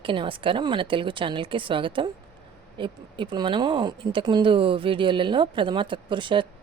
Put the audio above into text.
నమస్కారం. మన తెలుగు ఛానల్కి స్వాగతం. ఇప్పుడు మనము ఇంతకుముందు వీడియోలలో ప్రథమ తత్పురుష.